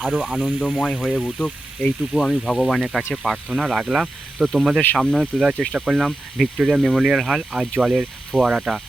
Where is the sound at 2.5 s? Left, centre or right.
Centre.